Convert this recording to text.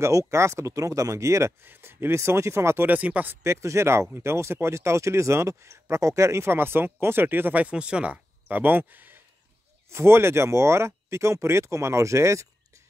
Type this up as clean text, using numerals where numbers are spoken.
Ou casca do tronco da mangueira, eles são anti-inflamatórios assim para aspecto geral. Então você pode estar utilizando para qualquer inflamação, com certeza vai funcionar, tá bom? Folha de amora, picão preto como analgésico.